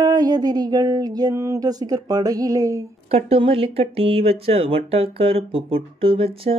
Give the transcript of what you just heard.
எதிரிகள் என் ரசிகர் படையிலே. கட்டுமல்லி கட்டி வச்ச வட்டக்கருப்பு பொட்டு வச்ச.